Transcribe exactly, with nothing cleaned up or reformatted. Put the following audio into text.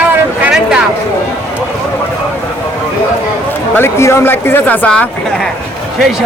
তাহলে কিরম লাগতেছে চাচা? সেই।